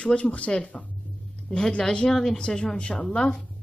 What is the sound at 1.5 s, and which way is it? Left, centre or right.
Speech, centre.